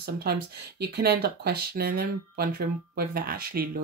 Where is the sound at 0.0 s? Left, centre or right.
Right.